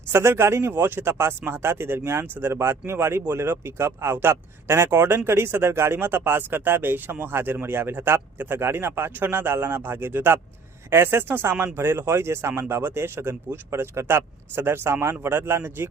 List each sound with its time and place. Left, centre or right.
0.1 s speech: right